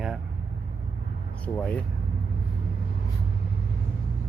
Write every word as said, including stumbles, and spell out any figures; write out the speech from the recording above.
ฮะ สวย